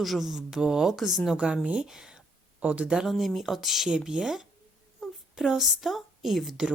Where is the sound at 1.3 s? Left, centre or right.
Right.